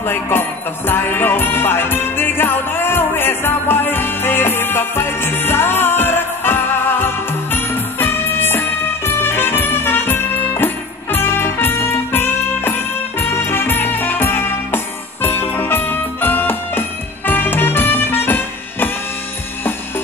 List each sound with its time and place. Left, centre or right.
0.1 s music: left